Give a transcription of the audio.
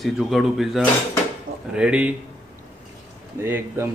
जुगाडू pizza ready, एकदम.